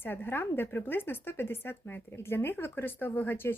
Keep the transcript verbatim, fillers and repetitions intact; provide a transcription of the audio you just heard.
Грам, де приблизно сто п'ятдесят метрів. І для них використовую гачечок.